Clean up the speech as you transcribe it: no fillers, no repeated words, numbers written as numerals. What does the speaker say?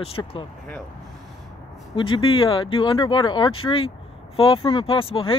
A strip club. Hell. Would you be do underwater archery, fall from impossible heights?